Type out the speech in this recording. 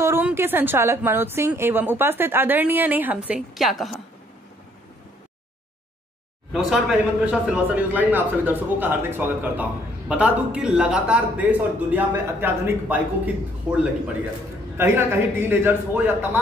Showroom के संचालक मनोज सिंह एवं उपस्थित आदरणीय ने हमसे क्या कहा। नमस्कार, मैं हेमंत मिश्रा, सिलवासा न्यूज लाइन में आप सभी दर्शकों का हार्दिक स्वागत करता हूं। बता दूं कि लगातार देश और दुनिया में अत्याधुनिक बाइकों की होड़ लगी पड़ी है। कहीं ना कहीं टीनेजर्स हो या तमाम।